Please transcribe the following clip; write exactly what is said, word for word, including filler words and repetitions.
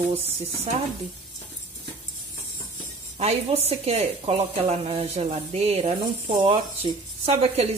Doce, sabe? Aí você quer, coloca ela na geladeira, num pote, sabe aquele